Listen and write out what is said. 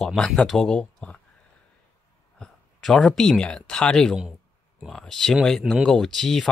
缓慢的脱钩啊，主要是避免他这种行为能够激发。